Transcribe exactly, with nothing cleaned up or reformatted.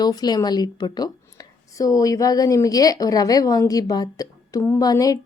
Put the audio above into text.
Low ಫ್ಲೇಮಲ್ಲಿ ಇಟ್ಬಿಟ್ಟು. So ಇವಾಗ ನಿಮಗೆ ರವೆ ವಾಂಗಿಬಾತ್ ತುಂಬಾ.